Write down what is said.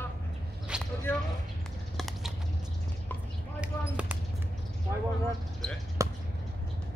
저기요. 5-1. 5-1-1. 네.